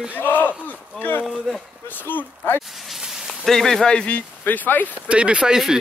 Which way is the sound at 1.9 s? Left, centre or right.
Left.